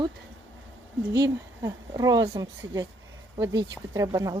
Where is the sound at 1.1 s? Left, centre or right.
Centre.